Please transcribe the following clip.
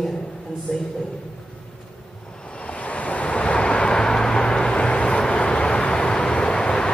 And safely.